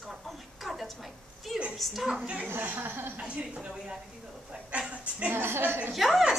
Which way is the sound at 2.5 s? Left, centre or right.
Right.